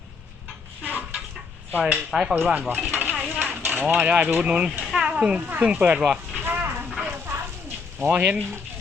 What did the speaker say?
ไปขายข้าวที่บ้านบ่ ขายอยู่บ้าน อ๋อเดี๋ยวไอ้ไปอุดหนุน ค่ะ เพิ่งเปิดบ่ ค่ะเปิดเช้า อ๋อเห็น